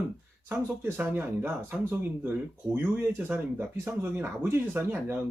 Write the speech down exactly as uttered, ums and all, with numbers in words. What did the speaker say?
상속재산이 아니라 상속인들 고유의 재산입니다. 피상속인 아버지 재산이 아니라는.